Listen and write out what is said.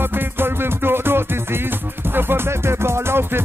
Mingle with no disease. Never make me ball out.